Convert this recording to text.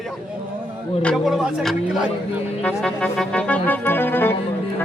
எவ்வளவு ஆசை இருக்கிறாய்.